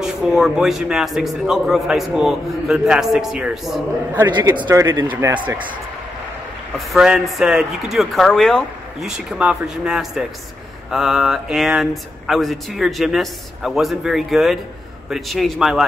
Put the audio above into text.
For boys gymnastics at Elk Grove High School for the past 6 years. How did you get started in gymnastics? A friend said, you could do a cartwheel, you should come out for gymnastics. And I was a 2-year gymnast. I wasn't very good, but it changed my life.